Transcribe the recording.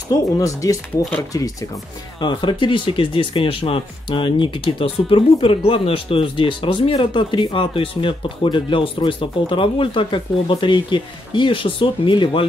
Что у нас здесь по характеристикам? Характеристики здесь, конечно, не какие-то супер-бупер. Главное, что здесь размер это 3А, то есть мне подходит для устройства 1,5 вольта, как у батарейки, и 600 милливольт.